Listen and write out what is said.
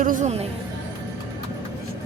Розумний.